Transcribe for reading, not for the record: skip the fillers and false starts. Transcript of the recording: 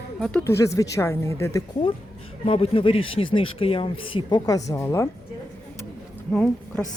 А тут уже звичайний йде декор. Мабуть, новорічні знижки я вам всі показала. Ну, краса.